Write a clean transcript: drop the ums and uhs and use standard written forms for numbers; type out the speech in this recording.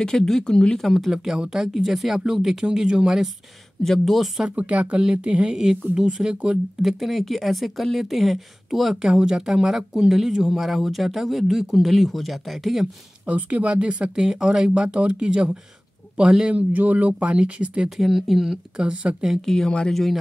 देखिए द्विकुंडली का मतलब क्या होता है कि जैसे आप लोग देखे होंगे जो हमारे जब दो सर्प क्या कर लेते हैं, एक दूसरे को देखते हैं कि ऐसे कर लेते हैं, तो वह क्या हो जाता है, हमारा कुंडली जो हमारा हो जाता है वह द्विकुंडली हो जाता है, ठीक है। और उसके बाद देख सकते हैं, और एक बात और कि जब पहले जो लोग पानी खींचते थे, इन कह सकते हैं कि हमारे जो इन।